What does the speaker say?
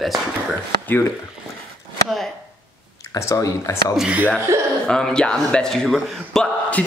Best YouTuber. Dude. What? I saw you do that. Yeah, I'm the best YouTuber. But today.